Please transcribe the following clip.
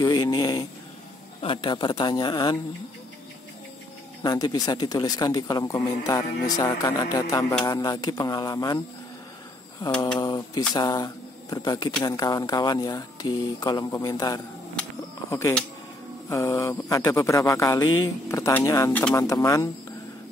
Ini ada pertanyaan, nanti bisa dituliskan di kolom komentar. Misalkan ada tambahan lagi pengalaman, bisa berbagi dengan kawan-kawan ya di kolom komentar. Oke, ada beberapa kali pertanyaan teman-teman.